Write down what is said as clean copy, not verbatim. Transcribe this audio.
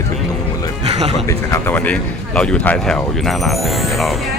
ถึงตรงนู้นเลยปกตินะครับ แต่วันนี้เราอยู่ท้ายแถวอยู่หน้าร้านเลยเดี๋ยวเรา